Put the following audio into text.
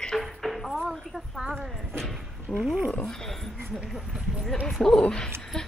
Oh, look at the flowers. Ooh. Ooh.